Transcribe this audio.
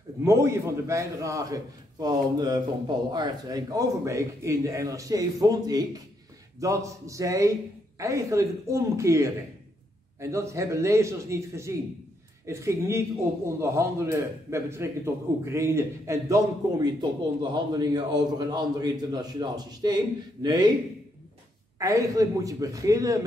Het mooie van de bijdrage van Paul Arts en Henk Overbeek in de NRC vond ik dat zij eigenlijk het omkeerden. En dat hebben lezers niet gezien. Het ging niet om onderhandelen met betrekking tot Oekraïne en dan kom je tot onderhandelingen over een ander internationaal systeem. Nee, eigenlijk moet je beginnen.